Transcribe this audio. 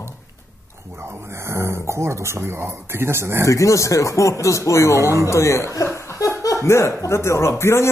コーラ合うね。コーラと醤油は敵なしだね。敵なしだよ、コーラと醤油は本当に。ね、だってほら、ピラニア。